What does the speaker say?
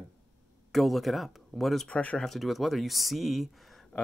Go look it up. What does pressure have to do with weather? You see.